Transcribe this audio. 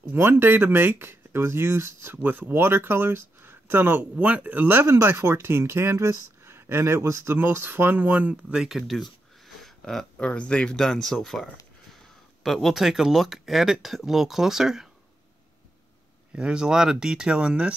One day to make. It was used with watercolors. It's on a 11 by 14 canvas, and it was the most fun one they could do, or they've done so far. But we'll take a look at it a little closer. Yeah, there's a lot of detail in this.